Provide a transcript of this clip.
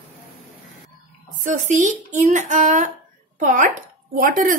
So see, in a pot, water is